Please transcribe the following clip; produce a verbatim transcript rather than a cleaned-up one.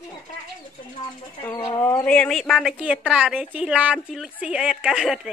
អូ រៀងនេះបានតែជាត្រាទេ ជិះឡានជិះលុចស៊ីអីអត់កើតទេ។